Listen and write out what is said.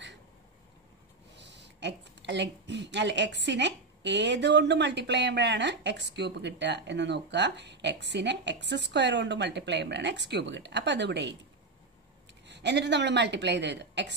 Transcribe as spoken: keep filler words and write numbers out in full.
X അല്ലെ അല്ല എക്സിനെ ഏതുകൊണ്ട് multiply ചെയ്യുമ്പോഴാണ് എക്സ് ക്യൂബ് കിട്ടുക എന്ന് നോക്കുക. എക്സിനെ എക്സ് സ്ക്വയർ കൊണ്ട് മൾട്ടിപ്ലൈ ചെയ്യുമ്പോഴാണ് എക്സ് ക്യൂബ് കിട്ടുക. അപ്പോൾ അതിവിടെ എഴുതി. എന്നിട്ട് നമ്മൾ മൾട്ടിപ്ലൈ ചെയ്ത് എഴുതും. എക്സ്.